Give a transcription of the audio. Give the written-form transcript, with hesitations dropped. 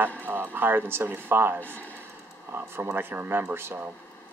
Higher than 75 from what I can remember. So.